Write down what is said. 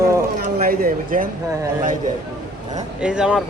আল্লাহ দেয়, বুঝছেন? হ্যাঁ। আল্লাহ দেয়। হ্যাঁ। এই যে আমার।